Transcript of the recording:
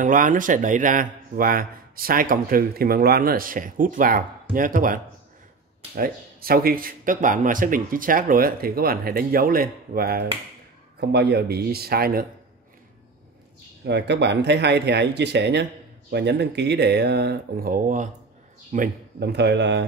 Loa nó sẽ đẩy ra và sai cộng trừ thì màng loa nó sẽ hút vào nha các bạn. Đấy, sau khi các bạn mà xác định chính xác rồi thì các bạn hãy đánh dấu lên và không bao giờ bị sai nữa. Rồi các bạn thấy hay thì hãy chia sẻ nhé và nhấn đăng ký để ủng hộ mình, đồng thời là.